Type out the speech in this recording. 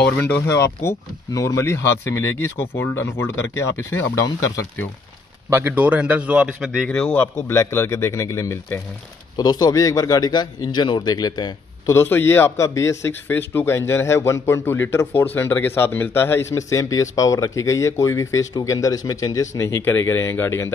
Power window है आपको normally हाथ से मिलेगी, इसको फोल्ड अनफोल्ड करके आप इसे अप डाउन कर सकते हो। बाकी डोर हैंडल्स जो आप इसमें देख रहे हो आपको ब्लैक कलर के देखने के लिए मिलते हैं। तो दोस्तों अभी एक बार गाड़ी का इंजन और देख लेते हैं। तो दोस्तों ये आपका BS6 phase 2 का इंजन है, 1.2 लीटर 4 सिलेंडर के साथ मिलता है। इसमें same PS power रखी गई है, कोई भी फेज 2 के अंदर इसमें चेंजेस नहीं करे गए हैं गाड़ी के अंदर।